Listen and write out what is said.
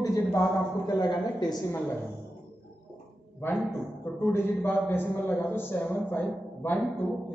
Digit बाद आपको क्या लगाना है, डेसिमल लगाना है। 1 2, तो 2 डिजिट बाद डेसिमल लगा दो 7512।